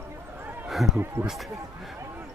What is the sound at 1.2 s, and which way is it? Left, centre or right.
Speech, right.